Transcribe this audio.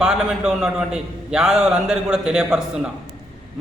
పార్లమెంట్లో ఉన్నటువంటి యాదవులందరికీ కూడా తెలియపరుస్తున్నా.